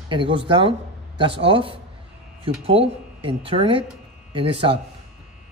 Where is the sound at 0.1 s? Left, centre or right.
Centre.